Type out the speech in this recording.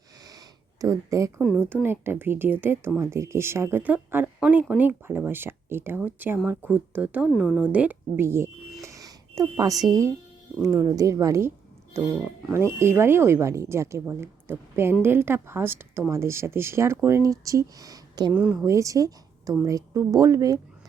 তো দেখো, নতুন একটা ভিডিওতে তোমাদেরকে স্বাগত আর অনেক অনেক ভালোবাসা। এটা হচ্ছে আমার খুড়তুতো ননদের বিয়ে। তো পাশেই ননদের বাড়ি, তো মানে এই বাড়ি ওই বাড়ি যাকে বলে। তো প্যান্ডেলটা ফার্স্ট তোমাদের সাথে শেয়ার করে নিচ্ছি, কেমন হয়েছে তোমরা একটু বলবে।